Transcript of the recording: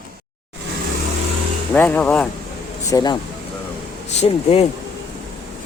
Merhaba. Selam. Şimdi.